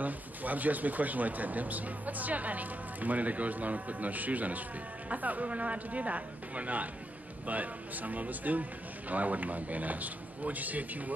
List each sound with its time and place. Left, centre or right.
0.0 s speech: right